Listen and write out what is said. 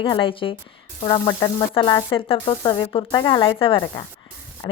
घालायचे. थोडा मटण मसाला असेल तर तो चवेपुरता घालायचा बरं का. आणि.